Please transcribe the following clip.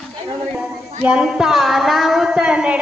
ಎಂತ ಅನಾಹುತ.